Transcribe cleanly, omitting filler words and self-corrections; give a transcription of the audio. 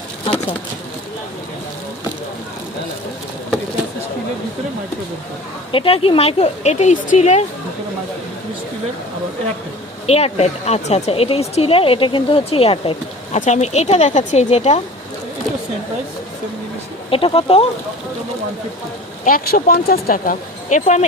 আচ্ছা। এটা আছে স্টিলের ভিতরে মাইক্রোওভেন। এটা কি মাইক্রো, এটা স্টিলের? ভিতরে মাইক্রো স্টিলের, আবার এয়ারটাইট। এয়ারটাইট, আচ্ছা, এটা স্টিলের, এটা কিন্তু হচ্ছে এয়ারটাইট। আচ্ছা, আমি এটা দেখাচ্ছি, এই যে এটা। এটা same price, same জিনিস। এটা কত? এটা হলো 150। 150 টাকা। এরপর আমি